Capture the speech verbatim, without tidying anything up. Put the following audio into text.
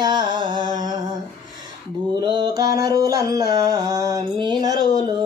భూలోక నరులన్నా మీ నరులు.